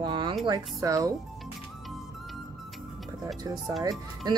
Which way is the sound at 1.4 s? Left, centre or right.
Centre.